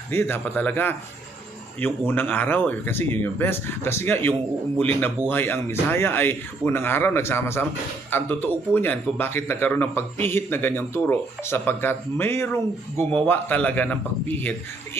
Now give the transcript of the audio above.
Di, dapat talaga yung unang araw, eh, kasi yun yung best. Kasi nga, yung muling nabuhay ang Misaya ay unang araw, nagsama-sama. Ang totoo po niyan kung bakit nagkaroon ng pagpihit na ganyang turo, sapagkat mayroong gumawa talaga ng pagpihit.